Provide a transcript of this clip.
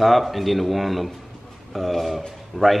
Top, and then the one on the right.